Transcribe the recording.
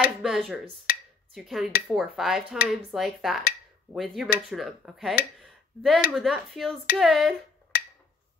Measures. So you're counting to 4, 5 times like that with your metronome, okay? Then when that feels good,